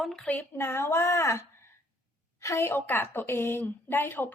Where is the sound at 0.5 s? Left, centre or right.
Left.